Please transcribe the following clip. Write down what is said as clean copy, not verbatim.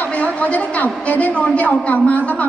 ไปเขาจะได้กลับแกแน่นอนแกออกกลับมาสมัคร